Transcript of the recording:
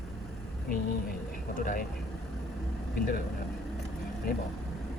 มี auto drive window นะครับ อันนี้บอก